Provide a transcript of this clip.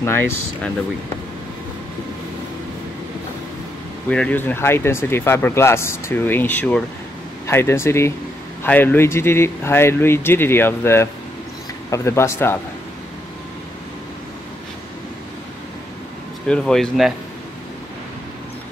Nice, and we are using high density fiberglass to ensure high density, high rigidity of the bus stop. It's beautiful, isn't it?